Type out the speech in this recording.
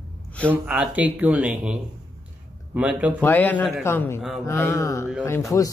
तुम आते क्यों नहीं? मैं तो Why are not coming? हाँ, why you not I'm full.